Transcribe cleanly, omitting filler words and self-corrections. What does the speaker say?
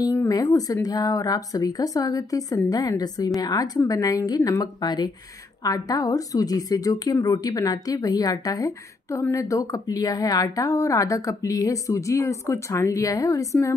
मैं हूं संध्या और आप सभी का स्वागत है संध्या एंड रसोई में। आज हम बनाएंगे नमक पारे आटा और सूजी से, जो कि हम रोटी बनाते हैं वही आटा है। तो हमने 2 कप लिया है आटा और आधा कप ली है सूजी और इसको छान लिया है और इसमें हम